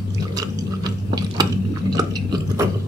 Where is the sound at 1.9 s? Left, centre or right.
Centre.